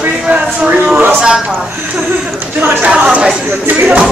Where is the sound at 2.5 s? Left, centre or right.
Right.